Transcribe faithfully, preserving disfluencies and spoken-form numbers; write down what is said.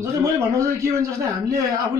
जस्तै मैले भन्नु खोजेको के भने जस्तै हामीले आफूले।